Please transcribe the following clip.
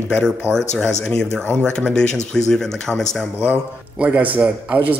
Better parts or has any of their own recommendations, please leave it in the comments down below. Like I said, I was just